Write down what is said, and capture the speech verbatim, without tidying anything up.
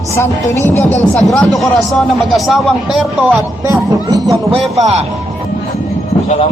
Santo Niño del Sagrado Corazon ng mag-asawang Berto at Beth Villanueva.